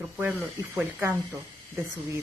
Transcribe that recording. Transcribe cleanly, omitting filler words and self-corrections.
Pueblo y fue el canto de su vida.